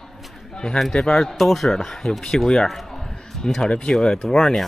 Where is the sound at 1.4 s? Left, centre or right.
Centre.